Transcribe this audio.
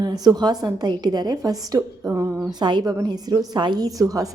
ಸುಹಾಸ್ ಅಂತ ಇಟ್ಟಿದ್ದಾರೆ. ಫಸ್ಟು ಸಾಯಿಬಾಬನ ಹೆಸರು ಸಾಯಿ ಸುಹಾಸ್.